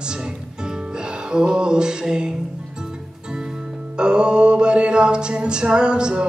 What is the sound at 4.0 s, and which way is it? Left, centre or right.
Mantra, centre.